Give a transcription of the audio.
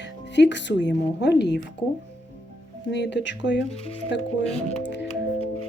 Фіксуємо голівку ниточкою такою.